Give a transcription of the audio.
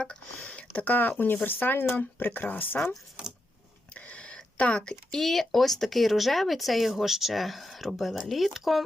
Така універсальна прикраса. Так, і ось такий рожевий, це його ще робила літко.